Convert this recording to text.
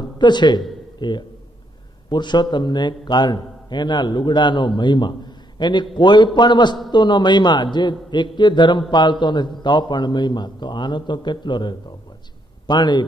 ભક્ત છે એ પુરુષોત્તમને કારણે એના લુગડાનો મહિમા, એની કોઈ પણ વસ્તુનો મહિમા, જે એકે ધર્મ પાળતો નથી તો પણ મહિમા, તો આનો તો કેટલો રહેતો પછી. પણ એ